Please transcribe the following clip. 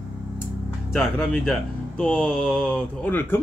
자, 그럼 이제 또 오늘.